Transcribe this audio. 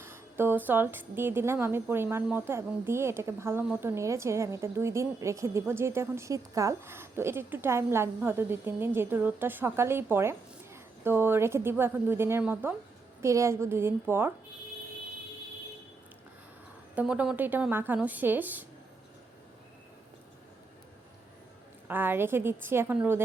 তো সল্ট দিয়ে দিলাম আমি পরিমাণ মতো, এবং দিয়ে এটাকে ভালো মতো নেড়ে ছেড়ে আমি এটা 2 দিন রেখে দিব। যেহেতু এখন শীতকাল, তো এটা একটু টাইম লাগবে, হয়তো 2-3 দিন, যেহেতু রোদটা সকালেই পড়ে। তো রেখে দিব এখন 2 দিনের মতো, ফিরে আসবো 2 দিন পর। তো মোটামুটি এটা আমার মাখানো শেষ, আর রেখে দিচ্ছি এখন রোদে।